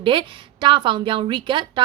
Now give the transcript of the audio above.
တေ တဖောင်ပြောင်း ရီကတ် တ